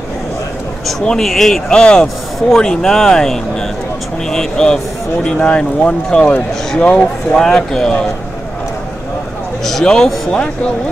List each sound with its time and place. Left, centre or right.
1.0 s speech: centre
7.3 s speech: centre
9.7 s a man's voice: centre